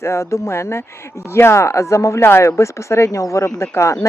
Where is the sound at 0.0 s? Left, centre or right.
Left.